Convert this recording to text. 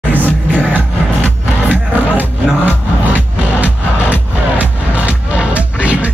Gern, fern und nah. Ich bin